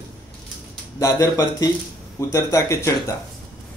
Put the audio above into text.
દાદર પરથી ઉતરતા કે ચડતા.